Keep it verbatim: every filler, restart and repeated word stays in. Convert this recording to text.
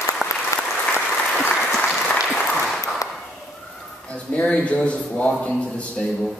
As Mary and Joseph walked into the stable,